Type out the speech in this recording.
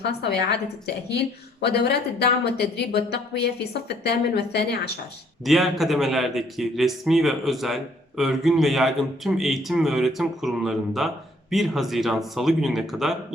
الخاصة وإعادة التأهيل ودورات الدعم والتدريب والتقوية في صف الثامن والثاني عشر. Diğer kademelerdeki resmi ve özel, örgün ve yaygın tüm eğitim ve öğretim kurumlarında 1 Haziran Salı gününe kadar.